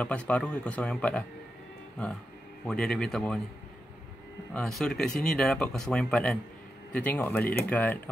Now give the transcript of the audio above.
Separuh ke 0.4 lah. Oh, dia ada beritahu bawah ni. So dekat sini dah dapat 0.4 kan. Kita tengok balik dekat.